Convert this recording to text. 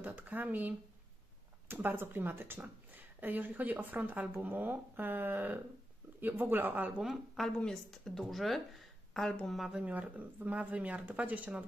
Dodatkami, bardzo klimatyczna. Jeżeli chodzi o front albumu, w ogóle o album, album jest duży, album ma wymiar 20 na